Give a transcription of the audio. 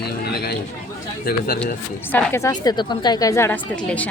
नाही म्हणाले काय सगळं सारखेच असते. सारखेच असते तर, पण काय काय झाड असतात लय.